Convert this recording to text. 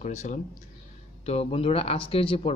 করেছিলাম। তো বন্ধুরা, আজকের যে পর্ব।